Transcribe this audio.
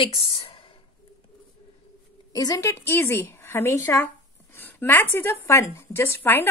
6. Isn't it easy? हमेशा maths is a fun. Just find